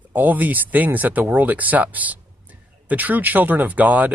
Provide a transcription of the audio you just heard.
all these things that the world accepts. The true children of God